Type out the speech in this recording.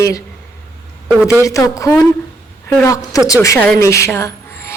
ওদের তখন রক্ত চোষার নেশা।